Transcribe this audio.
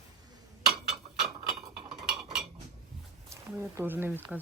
Ну, я теж не відказала.